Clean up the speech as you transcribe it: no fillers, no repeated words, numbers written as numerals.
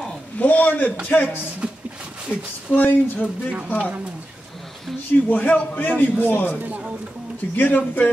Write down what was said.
Born a Texan, explains her big heart. She will help anyone to get a fair.